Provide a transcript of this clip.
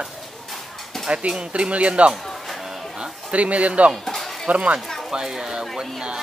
I think 3 million dong. Huh? 3 million dong per month. By one.